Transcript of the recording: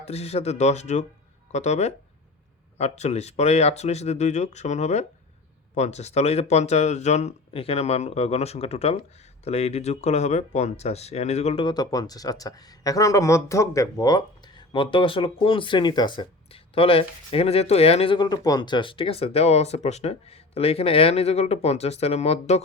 38-এর সাথে 10 যোগ কত হবে? 48। পরে এই 48-এর সাথে 2 যোগ সমান হবে 50। তাহলে এই যে 50 জন এখানে মান গণসংখ্যা টোটাল, তাহলে এটি যোগ করলে হবে 50। N is equal to কত? 50। আচ্ছা, এখন আমরা মধ্যক দেখব, মধ্যক আসলে কোন শ্রেণীতে আছে। তাহলে এখানে যেহেতু N is equal to 50, ঠিক আছে, দেওয়া আছে প্রশ্নে, তাহলে এখানে N is equal to 50, তাহলে মধ্যক।